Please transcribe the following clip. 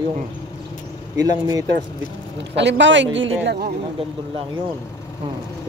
Yung ilang meters Halimbawa, yung gilid lang, oo. Yun, hanggang doon lang yun.